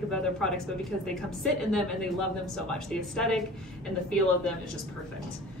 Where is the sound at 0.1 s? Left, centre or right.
Centre.